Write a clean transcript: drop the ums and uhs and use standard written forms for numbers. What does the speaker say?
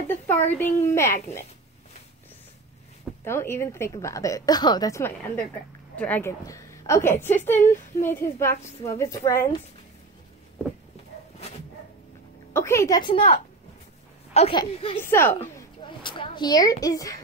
The farting magnet. Don't even think about it. Oh, that's my Ender Dragon. Okay, Tryston made his box with his friends. Okay, that's enough. Okay, so here is